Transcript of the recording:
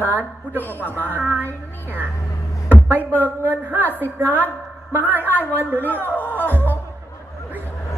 าร ผู้เจ้าของป่าบาท เนี่ย ไปเบิกเงิน50 ล้าน มาให้อ้ายวันเดี๋ยวนี้